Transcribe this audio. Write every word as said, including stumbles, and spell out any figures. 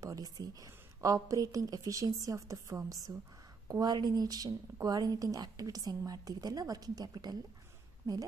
Policy, operating efficiency of the firms, coordination coordinating activities ಹೆಂಗೆ ಮಾಡ್ತೀವಿ, ಇದೆಲ್ಲ ವರ್ಕಿಂಗ್ capital ಮೇಲೆ.